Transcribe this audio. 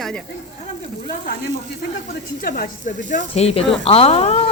아니야. 사람들 몰라서 안 해먹지 생각보다 진짜 맛있어, 그죠? 제 입에도 아.